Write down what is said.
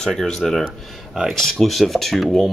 Figures that are exclusive to Walmart.